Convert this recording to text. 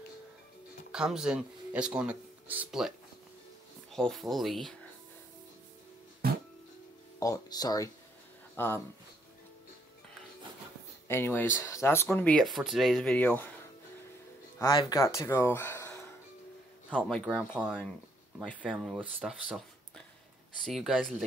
Comes in, it's going to split. Hopefully. Oh, sorry. Anyways, that's going to be it for today's video. I've got to go help my grandpa and my family with stuff, so see you guys later.